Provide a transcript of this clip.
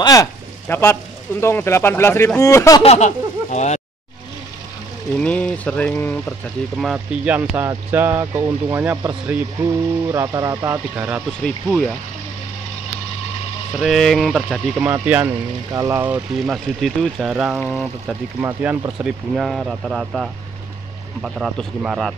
Dapat untung 18.000. Ini sering terjadi kematian saja, keuntungannya per 1000 rata-rata 300.000 ya. Sering terjadi kematian ini. Kalau di Mas Yudi itu jarang terjadi kematian, per seribunya rata-rata 400-500.